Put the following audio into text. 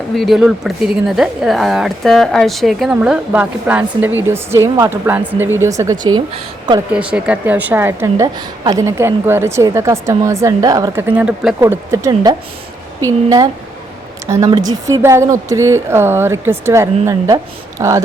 വീഡിയോയിൽ ഉൾപ്പെടുത്തിയിരിക്കുന്നത്. അടുത്ത ആഴ്ചയൊക്കെ നമ്മൾ ബാക്കി പ്ലാന്റ്സിന്റെ വീഡിയോസ് ചെയ്യും, വാട്ടർ പ്ലാന്റ്സിന്റെ വീഡിയോസൊക്കെ ചെയ്യും. കൊളക്കേഷ്യയൊക്കെ അത്യാവശ്യമായിട്ടുണ്ട്, അതിനൊക്കെ എൻക്വയറി ചെയ്ത കസ്റ്റമേഴ്സ് ഉണ്ട്, അവർക്കൊക്കെ ഞാൻ റിപ്ലൈ കൊടുത്തിട്ടുണ്ട്. പിന്നെ നമ്മുടെ ജിഫി ബാഗിന് ഒത്തിരി റിക്വസ്റ്റ് വരുന്നുണ്ട്. അത്.